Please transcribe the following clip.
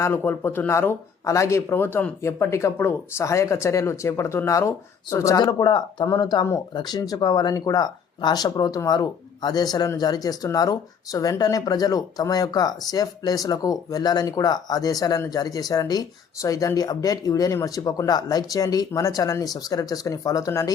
కోల్పోతున్నారు. అలాగే ప్రభుత్వం ఎప్పటికప్పుడు సహాయక చర్యలు చేపడుతున్నారు. సో ప్రజలు కూడా తమను తాము రక్షించుకోవాలని కూడా రాష్ట్ర ప్రభుత్వం వారు ఆదేశాలను జారీ చేస్తున్నారు. సో వెంటనే ప్రజలు తమ యొక్క సేఫ్ ప్లేస్లకు వెళ్ళాలని కూడా ఆదేశాలను జారీ చేశారండి. సో ఇదండి అప్డేట్. ఈ వీడియోని మర్చిపోకుండా లైక్ చేయండి, మన ఛానల్ని సబ్స్క్రైబ్ చేసుకుని ఫాలో అవుతుండండి.